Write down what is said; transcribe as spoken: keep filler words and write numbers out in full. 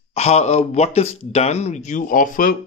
How, uh, what is done, you offer.